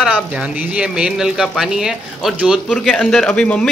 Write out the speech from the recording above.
आप ध्यान दीजिए, मेन नल का पानी है। और जोधपुर के अंदर अभी मम्मी।